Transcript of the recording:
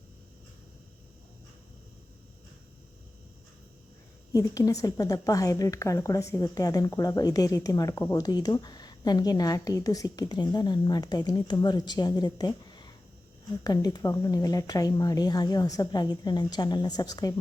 ಇದಕ್ಕಿಂತ ಸ್ವಲ್ಪ ದಪ್ಪ ಹೈಬ್ರಿಡ್ ಕಾಳು ಕೂಡ ಸಿಗುತ್ತೆ, ಅದನ್ನು ಕೂಡ ಇದೇ ರೀತಿ ಮಾಡ್ಕೋಬೋದು. ಇದು ನನಗೆ ನಾಟಿದು ಸಿಕ್ಕಿದ್ರಿಂದ ನಾನು ಮಾಡ್ತಾಯಿದ್ದೀನಿ. ತುಂಬ ರುಚಿಯಾಗಿರುತ್ತೆ. ಖಂಡಿತವಾಗ್ಲೂ ನೀವೆಲ್ಲ ಟ್ರೈ ಮಾಡಿ. ಹಾಗೆ ಹೊಸಬರಾಗಿದ್ದರೆ ನನ್ನ ಚಾನಲ್ನ ಸಬ್ಸ್ಕ್ರೈಬ್.